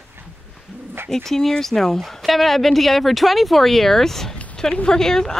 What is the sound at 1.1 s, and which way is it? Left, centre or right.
Speech, centre.